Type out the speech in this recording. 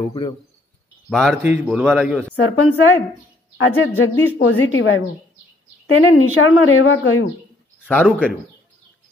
ઉપડ્યો. બહારથી જ બોલવા લાગ્યો. સરપંચ સાહેબ, આજે જગદીશ પોઝિટિવ આવ્યો. તેને નિશાળમાં રહેવા કહ્યું. સારું કર્યું.